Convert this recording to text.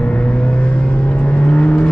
(no speech)